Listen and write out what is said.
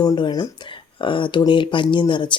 കൊണ്ട് വേണം തുണിയിൽ പഞ്ഞി നിറച്ച്.